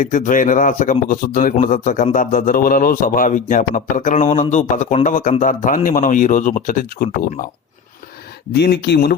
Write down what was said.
శక్తిద్వయ నిరాసకంబకు శుద్ధ గుణతత్వ కందార్థ దరువులలో సభా విజ్ఞాపన ప్రకరణమునందు 11వ కందార్థాన్ని మనం ఈరోజు ముచ్చటించుకుంటూ ఉన్నాం. దీనికి.